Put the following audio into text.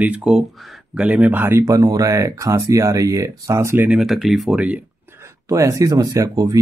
मरीज को गले में भारीपन हो रहा है, खांसी आ रही है, सांस लेने में तकलीफ हो रही है, तो ऐसी समस्या को भी।